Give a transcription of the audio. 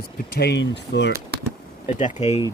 Pertained for a decade.